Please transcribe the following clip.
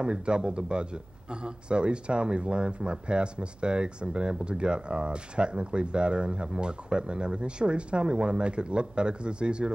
We've doubled the budget. So each time we've learned from our past mistakes and been able to get technically better and have more equipment and everything. Sure, each time we want to make it look better because it's easier to